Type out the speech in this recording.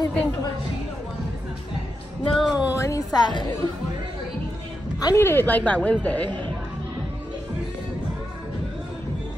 No, I need satin. I need it like by Wednesday.